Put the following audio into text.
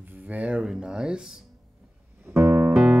Very nice.